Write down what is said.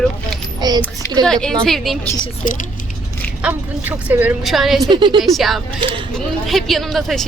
Evet. Bu da en sevdiğim kişisi. Ama bunu çok seviyorum. Bu şu an en sevdiğim eşyam. Bunu hep yanımda taşıyorum.